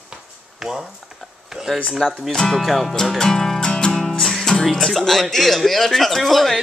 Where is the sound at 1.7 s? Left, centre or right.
Centre.